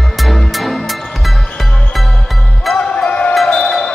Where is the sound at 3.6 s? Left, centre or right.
Centre.